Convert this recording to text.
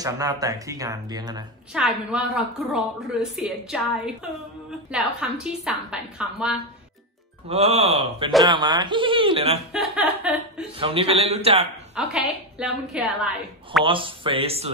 ฉันหน้าแตกที่งานเลี้ยงอะนะ ใช่เหมือนว่าเราโกรธหรือเสียใจ แล้วคำที่สามเป็นคำว่า เออเป็นหน้าม้า เลยนะคำนี้เป็นเล่นรู้จัก โอเค แล้วมันคืออะไร Horse face.